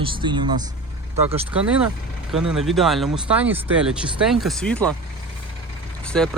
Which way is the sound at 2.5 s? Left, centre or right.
Centre.